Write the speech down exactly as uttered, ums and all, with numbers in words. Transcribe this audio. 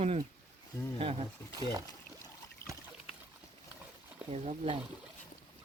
Hmm, Ha, ha. Ke. Ke zop lang.